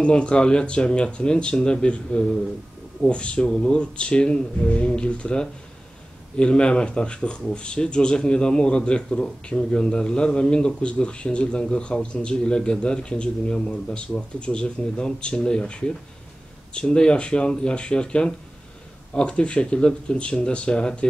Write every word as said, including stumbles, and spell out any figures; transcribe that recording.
London Kraliyyət Cəmiyyətinin Çində bir e, ofisi olur. Çin, e, İngiltərə elmi əməkdaşlıq ofisi. Joseph Needhamı ora direktor kimi göndərirlər və min doqquz yüz qırx ikinci ildən qırx altıncı ilə qədər İkinci Dünya Müharibəsi vaxtı Joseph Needham Çində yaşayır. Çində yaşayan, yaşayarkən aktiv şəkildə bütün Çində səyahət